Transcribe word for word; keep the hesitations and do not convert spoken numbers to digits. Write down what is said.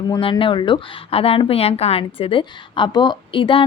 മൂന്നെണ്ണേ ഉള്ളൂ. അതാണ് ഇപ്പോൾ ഞാൻ കാണിച്ചത്. അപ്പോൾ ഇതാണ്.